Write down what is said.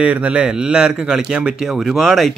ആയിരുന്നല്ലേ? എല്ലാവർക്കും കളിക്കാൻ പറ്റിയ ഒരുപാട്.